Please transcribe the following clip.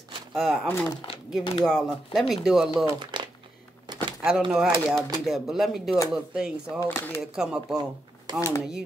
I'm going to give you all a, let me do a little, I don't know how y'all do that, but let me do a little thing so hopefully it'll come up on the